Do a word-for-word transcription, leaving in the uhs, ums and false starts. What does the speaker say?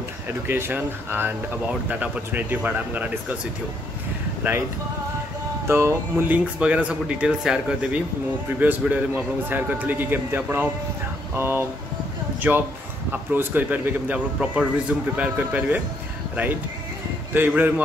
Education and about that opportunity what I'm gonna discuss with you, right? ତ ମୁଁ links ବଗେରା ସବୁ details share କରିଦେବି। ମୁଁ ପ୍ରିଭିୟସ୍ ଭିଡ଼ିଓରେ ମୁଁ ଆପଣଙ୍କୁ ସେୟାର କରିଥିଲି କି କେମିତି ଆପଣ ଜବ୍ ଆପ୍ରୋଚ୍ କରିପାରିବେ, କେମିତି ଆପଣ proper resume prepare କରିପାରିବେ, ରାଇଟ୍? ତ ଏଇ ଭିଡ଼ିଓରେ ମୁଁ।